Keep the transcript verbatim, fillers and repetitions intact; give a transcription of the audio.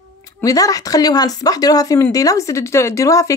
وإذا راح تخليوها للصباح ديروها في منديله وزيدوا ديروها في.